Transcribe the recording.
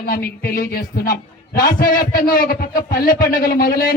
మీకు తెలియజేస్తున్నాం. రాష్ట్ర వ్యాప్తంగా ఒక పక్క పల్లె పండుగలు మొదలైన.